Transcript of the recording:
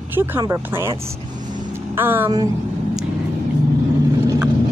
Cucumber plants.